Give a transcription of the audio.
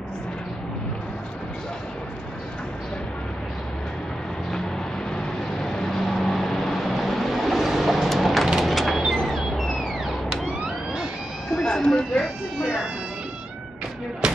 Come here, Cinnamon. Dessert to share, honey.